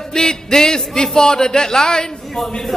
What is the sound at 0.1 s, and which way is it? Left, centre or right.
Speech, left.